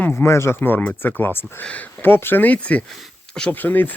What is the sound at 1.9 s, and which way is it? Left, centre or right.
Speech, left.